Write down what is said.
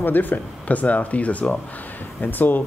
Are different personalities as well. And so